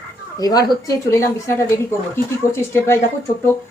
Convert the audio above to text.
এবার হচ্ছে চলে এলাম, বিছানাটা রেডি করবো। কি কি করছি স্টেপ বাই দেখো। ছোট্ট।